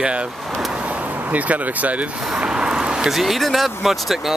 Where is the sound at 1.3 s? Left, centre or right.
Right; by 4.3 s centre.